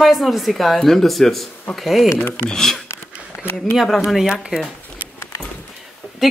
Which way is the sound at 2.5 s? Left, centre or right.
Centre.